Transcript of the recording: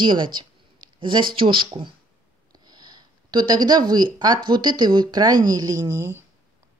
Делать застежку, то тогда вы от вот этой вот крайней линии.